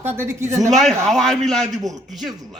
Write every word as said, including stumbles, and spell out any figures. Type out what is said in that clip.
তা কি জানি জুলাই হাওয়ায় মিলায় দিব, কিসের জুলাই?